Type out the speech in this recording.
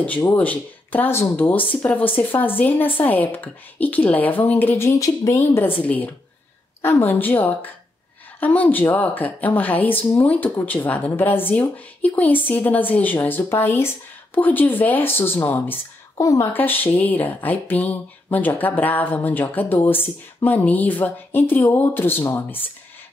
De hoje traz um doce para você fazer nessa época e que leva um ingrediente bem brasileiro, a mandioca. A mandioca é uma raiz muito cultivada no Brasil e conhecida nas regiões do país por diversos nomes, como macaxeira, aipim, mandioca brava, mandioca doce, maniva, entre outros nomes.